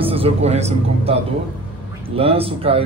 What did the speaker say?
Essas ocorrências no computador, lança o KM.